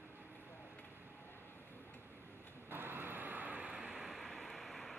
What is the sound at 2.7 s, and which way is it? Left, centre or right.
Vehicle, right.